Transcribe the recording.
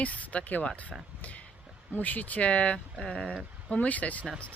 Jest to takie łatwe. Musicie pomyśleć nad